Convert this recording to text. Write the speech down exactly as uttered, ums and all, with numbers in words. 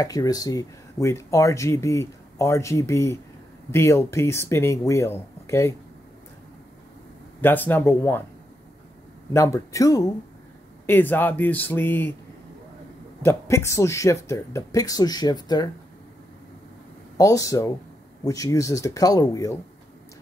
Accuracy with R G B, R G B, D L P spinning wheel, okay? That's number one. Number two is obviously the pixel shifter. The pixel shifter also, which uses the color wheel.